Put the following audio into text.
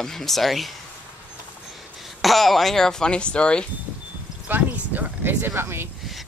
I'm sorry. Oh, I want to hear a funny story. Funny story? Is it about me?